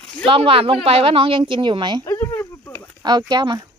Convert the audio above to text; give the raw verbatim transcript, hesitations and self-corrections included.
ลองหว่านลงไปว่าน้องยังกินอยู่ไหม เอาแก้วมา